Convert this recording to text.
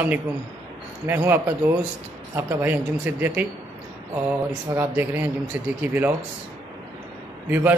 अस्सलाम, मैं हूं आपका दोस्त, आपका भाई अंजुम सिद्दीकी और इस वक्त आप देख रहे हैं अंजुम सिद्दीकी व्लॉग्स। व्यूवर्स।